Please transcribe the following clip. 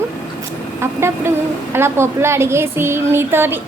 అప్పుడప్పుడు అలా పప్పులో అడిగేసి మీతోటి.